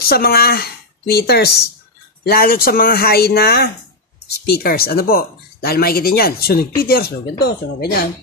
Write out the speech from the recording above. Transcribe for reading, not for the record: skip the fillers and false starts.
Sa mga tweeters, lalo sa mga high na speakers. Ano po? Dahil makikita niyan, sunog tweeter, sunog ganito, sunog ganyan.